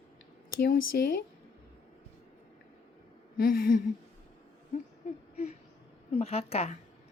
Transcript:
기용씨. 막 갈까?